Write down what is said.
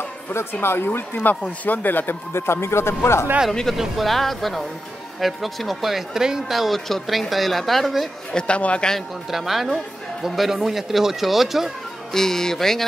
Próxima y última función de esta micro temporada. Claro, micro temporada, bueno, el próximo jueves 30, 8:30 de la tarde, estamos acá en Contramano, Bombero Núñez 388, y vengan.